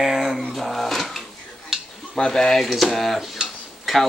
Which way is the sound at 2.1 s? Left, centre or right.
Centre.